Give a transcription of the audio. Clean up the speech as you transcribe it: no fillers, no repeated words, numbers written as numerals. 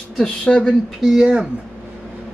To 7 p.m.